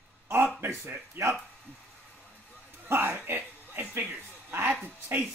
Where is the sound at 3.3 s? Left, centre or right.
Right.